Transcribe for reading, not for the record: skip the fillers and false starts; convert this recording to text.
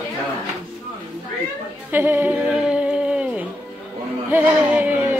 Hey. Hey.